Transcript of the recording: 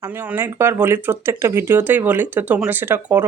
আমি অনেকবার বলি, প্রত্যেকটা ভিডিওতেই বলি, তো তোমরা সেটা করো।